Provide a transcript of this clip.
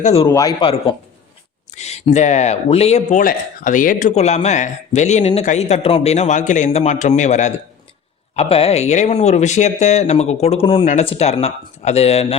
அது ஒரு வாய்ப்பாக இருக்கும். இந்த உள்ளேயே போல அதை ஏற்றுக்கொள்ளாமல் வெளியே நின்று கை தட்டுறோம் அப்படின்னா வாழ்க்கையில் எந்த மாற்றமுமே வராது. அப்போ இறைவன் ஒரு விஷயத்தை நமக்கு கொடுக்கணும்னு நினச்சிட்டாருன்னா, அது